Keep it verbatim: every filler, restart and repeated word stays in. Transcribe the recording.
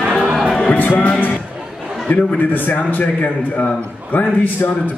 We tried, you know, we did a sound check and um, Glenn, he started to